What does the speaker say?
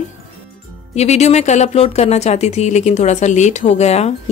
ये वीडियो मैं कल अपलोड करना चाहती थी लेकिन थोड़ा सा लेट हो गया।